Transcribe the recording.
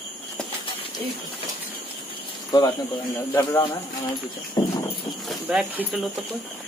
कोई बात नहीं, कोई बात नहीं, घबराओ ना, हमारे पीछे। बैग खींच लो तो कोई।